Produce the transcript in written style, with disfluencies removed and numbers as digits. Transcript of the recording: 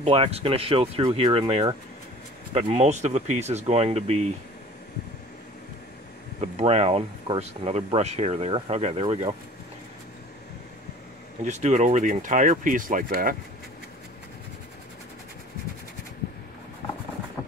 Black's going to show through here and there, but most of the piece is going to be the brown. Of course, another brush hair there. Okay, there we go. And just do it over the entire piece like that.